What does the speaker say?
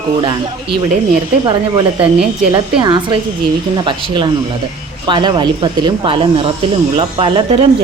കൂടാണ്. ഇവിടെ നേരത്തെ പറഞ്ഞ പോലെ തന്നെ ജലത്തെ ആശ്രയിച്ച് ജീവിക്കുന്ന പക്ഷികളാണുള്ളത്. പല വലിപ്പത്തിലും പല നിറത്തിലുമുള്ള പലതരം.